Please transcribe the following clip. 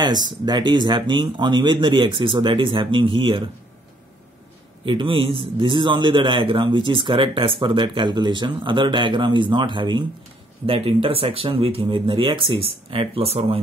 As that is happening on imaginary axis, so that is happening here. It means this is only the diagram which is correct as per that calculation. Other diagram is not having that intersection with imaginary axis at plus or minus.